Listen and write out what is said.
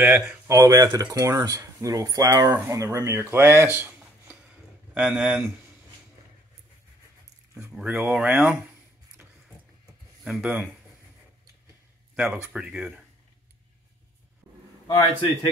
That all the way out to the corners, little flour on the rim of your glass, and then just wriggle around, and boom. That looks pretty good. All right, so you take